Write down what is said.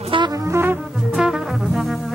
(no speech)